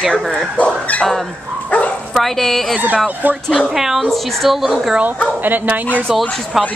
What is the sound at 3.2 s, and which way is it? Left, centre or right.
Speech, right.